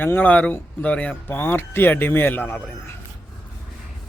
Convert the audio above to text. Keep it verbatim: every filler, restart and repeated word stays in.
ഞങ്ങളാരും എന്താ പറയുക, പാർട്ടി അടിമയല്ല എന്നാണ് പറയുന്നത്.